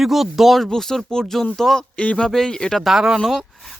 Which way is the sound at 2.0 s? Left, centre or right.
Left.